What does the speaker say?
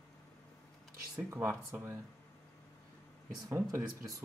Часы кварцевые. Из функций здесь присутствует.